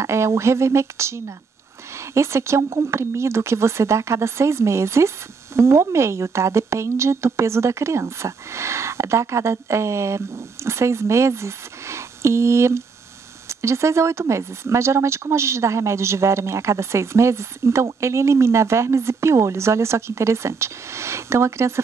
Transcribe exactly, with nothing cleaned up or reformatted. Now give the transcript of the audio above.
É o Revermectina. Esse aqui é um comprimido que você dá a cada seis meses, um ou meio, tá? Depende do peso da criança. Dá a cada é, seis meses e de seis a oito meses. Mas geralmente, como a gente dá remédio de verme a cada seis meses, então ele elimina vermes e piolhos. Olha só que interessante. Então a criança